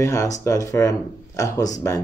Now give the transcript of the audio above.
Ask God for a husband.